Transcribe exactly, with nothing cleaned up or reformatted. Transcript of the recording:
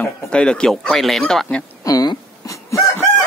Cây là kiểu quay lén các bạn nhé. Ừ.